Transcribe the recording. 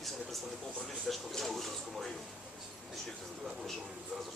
Підписаний представником управління Держкомзему у Вишгородському районі. Те, що ви зараз.